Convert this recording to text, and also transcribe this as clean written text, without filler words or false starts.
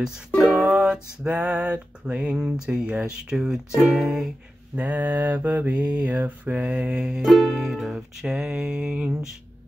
Thoughts that cling to yesterday, never be afraid of change.